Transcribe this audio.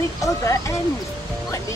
The other end. Might